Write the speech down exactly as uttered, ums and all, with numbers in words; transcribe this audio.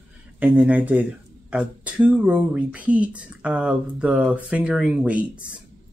And then I did a two row repeat of the fingering weights.